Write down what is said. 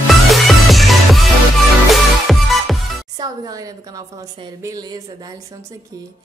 Salve, galera do canal Fala Sério, beleza? Darly Santos aqui.